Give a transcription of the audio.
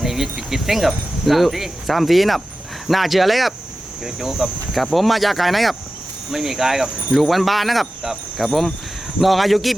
นิวิตปิจิตติ้งกับ สามสี สามสีนะครับน่าเชื่อเลยครับ เจอโจกับ ครับผมมาจากไกลไหนครับ ไม่มีกายกับ ลูกวันบ้านนะครับ ครับ ครับผมน้องอายุกี่